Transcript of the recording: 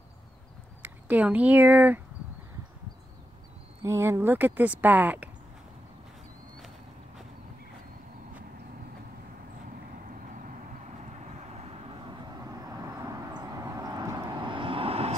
Down here. And look at this back.